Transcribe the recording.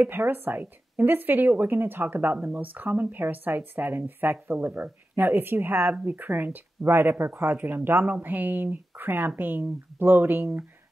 Parasite. In this video, we're going to talk about the most common parasites that infect the liver. Now, if you have recurrent right upper quadrant abdominal pain, cramping, bloating,